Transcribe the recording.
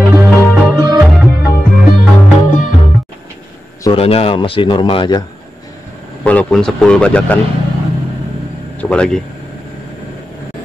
Suaranya masih normal aja, walaupun sepul bajakan. Coba lagi.